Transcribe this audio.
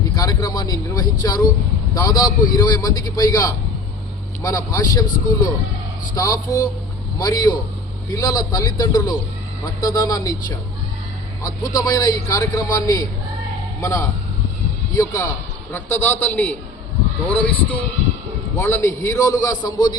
ఈ కార్యక్రమాన్ని నిర్వహించారు. దాదాపు 20 మందికి పైగా మన భాష్యం స్కూల్లో స్టాఫు మరియు పిల్లల తల్లిదండ్రులు రక్తదానాన్ని ఇచ్చారు. అద్భుతమైన ఈ కార్యక్రమాన్ని మన ఈ యొక్క రక్తదాతల్ని గౌరవిస్తూ వాళ్ళని హీరోలుగా సంబోధి.